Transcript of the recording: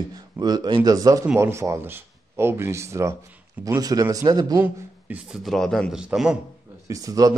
İnde zarftır, malum faaldir. O birinci istidra. Bunu söylemesi nedir? Bu istidradendir. Tamam. İstidrad.